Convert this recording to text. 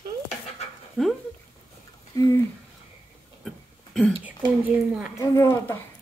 うん。スポンジうまい。食べ終わった。